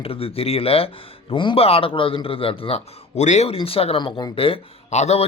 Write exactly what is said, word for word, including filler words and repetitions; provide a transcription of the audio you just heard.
தெரியல. ரொம்ப ஆடக்கூடாதுன்றது அதுதான். ஒரே ஒரு இன்ஸ்டாகிராம் அக்கௌண்ட்டு அதை.